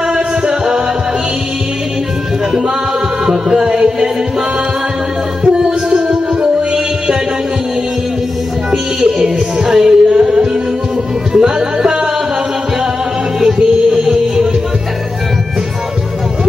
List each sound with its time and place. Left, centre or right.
0.1 s music: right
3.3 s music: right
5.4 s music: centre
9.0 s music: right
14.0 s music: centre